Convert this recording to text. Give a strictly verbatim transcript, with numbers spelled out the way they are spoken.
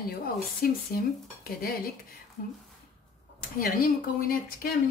أو السمسم كذلك، يعني مكونات كاملين.